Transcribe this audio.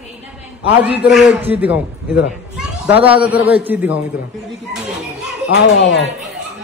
आज ही तेरे को एक चीज दिखाऊं, इधर दादा, आजा तेरे को एक चीज दिखाऊं, इधर आओ आओ आओ।